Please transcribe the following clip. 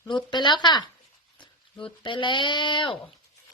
หลุดไปแล้วค่ะ หลุดไปแล้ว